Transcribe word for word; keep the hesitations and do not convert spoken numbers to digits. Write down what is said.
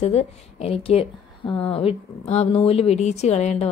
എനിക്ക് ആ നൂല് വിടിയിച്ച് കളയേണ്ട.